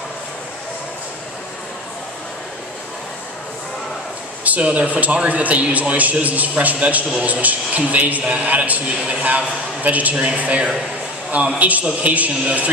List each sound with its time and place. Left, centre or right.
4.5 s a man's voice: right